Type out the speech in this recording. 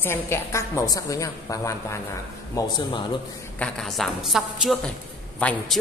Xen kẽ các màu sắc với nhau và hoàn toàn là màu sơn mờ luôn. Cả cả giảm sóc trước này, vành trước.